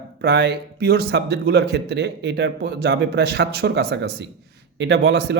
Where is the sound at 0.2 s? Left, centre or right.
Right.